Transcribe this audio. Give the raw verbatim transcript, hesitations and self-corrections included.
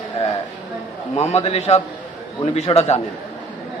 মোহাম্মদ আলী সাহেব উনি বিষয়টা জানেন।